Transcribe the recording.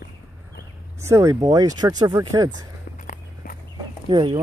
Silly boys, tricks are for kids. Yeah, you